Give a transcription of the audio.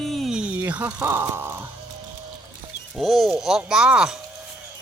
ฮ่าฮ่า โอ้ ออกมา